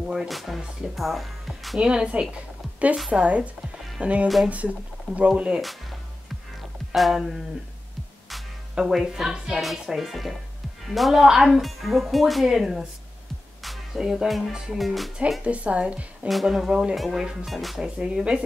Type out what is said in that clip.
Worried it's going to slip out. And you're going to take this side and then you're going to roll it away from Sally's face again. Lola, I'm recording. So you're going to take this side and you're going to roll it away from Sally's face. So you're basically